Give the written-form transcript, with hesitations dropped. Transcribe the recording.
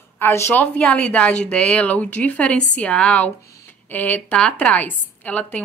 A jovialidade dela, o diferencial, tá atrás. Ela tem